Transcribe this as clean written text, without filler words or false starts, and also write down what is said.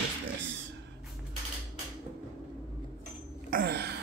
This.